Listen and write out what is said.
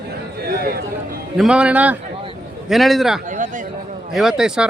ನಿಮ್ಮವನೇಣ? ಏನು ಹೇಳಿದ್ರ? 55,000.